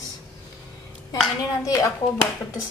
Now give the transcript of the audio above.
Yang ini nanti aku buat pedes.